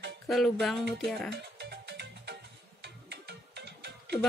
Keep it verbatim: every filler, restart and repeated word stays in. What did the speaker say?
ke lubang mutiara. Lubang.